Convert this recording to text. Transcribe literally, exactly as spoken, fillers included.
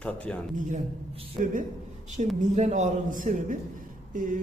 Tatiana. Migren sebebi, şimdi migren ağrının sebebi e,